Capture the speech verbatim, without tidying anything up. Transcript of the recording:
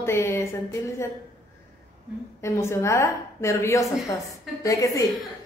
¿Te sentís, Lizeth? ¿Emocionada? ¿Nerviosa estás? ¿Ya que sí?